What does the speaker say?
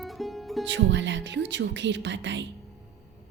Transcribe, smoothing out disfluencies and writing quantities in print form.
ছোঁয়া লাগলো চোখের পাতায়।